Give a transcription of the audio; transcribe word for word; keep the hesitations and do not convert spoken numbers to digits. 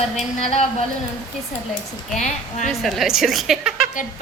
ஒரு ரெண்டு நாளாக பலூன் வந்து ஃப்ரீசரில் வச்சுருக்கேன். ஃப்ரீசரில் வச்சிருக்கேன். கட்.